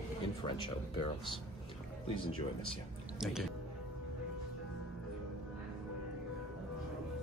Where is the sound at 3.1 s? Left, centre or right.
Centre.